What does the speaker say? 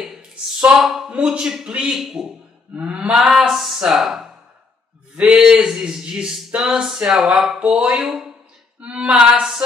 Só multiplico massa vezes distância ao apoio, massa.